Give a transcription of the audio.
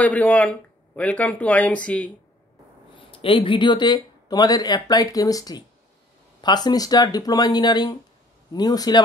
Everyone, welcome to IMC. এই ভিডিওতে তোমাদের applied chemistry first semester diploma engineering new syllabus.